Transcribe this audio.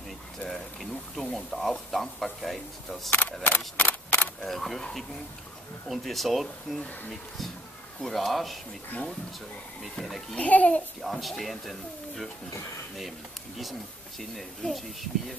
Mit Genugtuung und auch Dankbarkeit das Erreichte würdigen. Und wir sollten mit Courage, mit Mut, mit Energie die anstehenden Hürden nehmen. In diesem Sinne wünsche ich mir